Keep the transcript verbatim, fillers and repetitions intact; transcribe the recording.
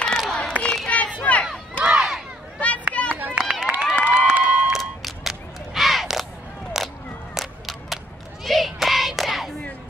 Defense work! Work! Let's go! S G H S.